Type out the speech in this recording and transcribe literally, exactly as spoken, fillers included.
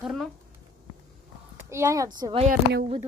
ઘરનો. એ અહીંયા જ છે, વાયર ને એવું બધું.